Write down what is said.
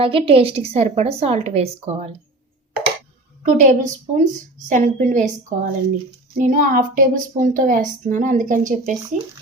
అలాగే టేస్ట్కి సరిపడా సాల్ట్ వేసుకోవాలి. 2 టేబుల్ స్పూన్స్ శనగపిండి వేసుకోవాలండి. నేను హాఫ్ టేబుల్ స్పూన్తో వేస్తున్నాను, అందుకని చెప్పేసి.